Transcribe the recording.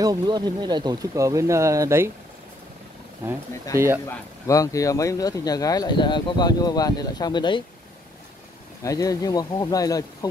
Hôm nữa thì mới lại tổ chức ở bên đấy. Đấy. Thì vâng, thì mấy hôm nữa thì nhà gái lại có bao nhiêu bàn thì lại sang bên đấy. Đấy, chứ nhưng mà hôm nay là không.